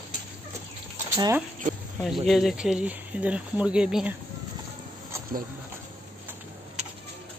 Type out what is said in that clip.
है। और ये देखिए जी, इधर मुर्गे भी हैं।